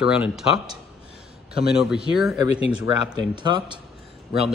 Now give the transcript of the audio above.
Around and tucked. Come in over here, everything's wrapped and tucked. Around